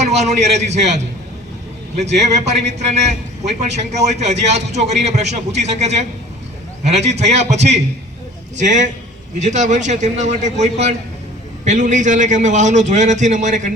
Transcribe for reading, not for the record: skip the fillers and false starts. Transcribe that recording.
વાહનોની હરાજી છે આજે. એટલે જે વેપારી મિત્રને કોઈ પણ શંકા હોય તે હજી હાથ ઊંચો કરીને પ્રશ્ન પૂછી શકે છે. હરાજી થયા પછી જે વિજેતા બનશે તેમના માટે કોઈ પણ પેલું નહીં ચાલે કે અમે વાહનો જોયા નથી ને અમારે.